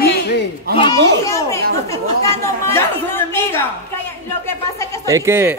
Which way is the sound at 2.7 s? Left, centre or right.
Centre.